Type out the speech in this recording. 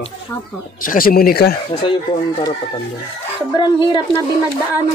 Opo. Saka si Monica. Nasa iyo po ang karapatan doon. Sobrang hirap na binagdaanan.